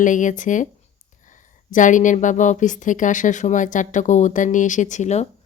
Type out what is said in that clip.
লেগেছে। জারিনের বাবা অফিস থেকে আসার সময় 4টা কবুতর নিয়ে এসেছিল।